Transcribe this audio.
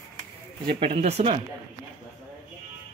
এই যে প্যাটার্নটা আছে না।